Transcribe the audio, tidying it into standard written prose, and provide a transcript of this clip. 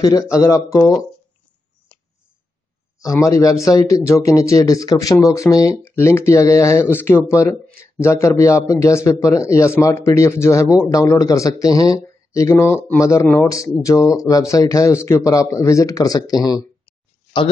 फिर अगर आपको हमारी वेबसाइट जो कि नीचे डिस्क्रिप्शन बॉक्स में लिंक दिया गया है उसके ऊपर जाकर भी आप गैस पेपर या स्मार्ट PDF जो है वो डाउनलोड कर सकते हैं। इग्नू मदर नोट्स जो वेबसाइट है उसके ऊपर आप विजिट कर सकते हैं।